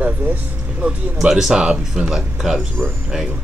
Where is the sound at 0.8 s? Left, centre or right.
Centre.